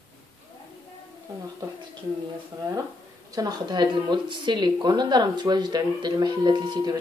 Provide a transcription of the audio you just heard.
تناخذ واحد الكمية صغيرة، تناخذ هاد ال moule السيليكون، هذا راه متواجد عند المحلات اللي تيديروا.